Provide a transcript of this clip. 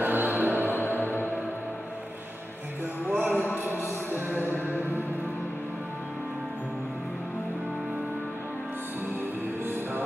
Think I wanted to stay.